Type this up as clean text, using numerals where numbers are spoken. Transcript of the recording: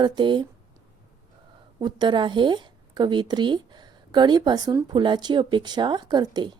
करते? उत्तर आहे, कवयित्री कळीपासून फुलाची अपेक्षा करते.